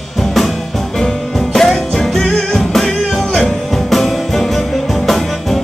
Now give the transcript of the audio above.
Can't you give me a little?